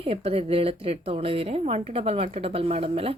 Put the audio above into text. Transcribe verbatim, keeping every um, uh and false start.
ಎಪ್ಪತ್ತೈದು ಎಳೆ ಥ್ರೆಡ್ ತೊಗೊಂಡಿದ್ದೀನಿ. One two double one two double ಮಾಡಿದ್ಮೇಲೆ.